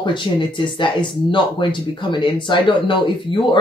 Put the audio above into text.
Opportunities that is not going to be coming in. So I don't know if you are